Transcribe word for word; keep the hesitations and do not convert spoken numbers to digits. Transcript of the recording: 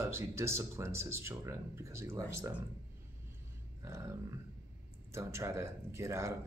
He disciplines his children because he loves them. Um, don't try to get out of